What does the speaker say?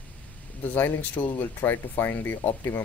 The Xilinx tool will try to find the optimum